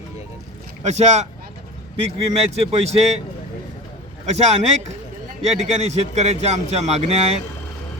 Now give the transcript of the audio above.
अशा पीक विम्याचे पैसे, अशा अनेक या ठिकाणी शेतकऱ्याच्या आमच्या मागण्या आहेत.